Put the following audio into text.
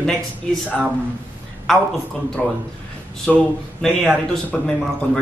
Next is out of control. So, nangyayari ito sa pag may mga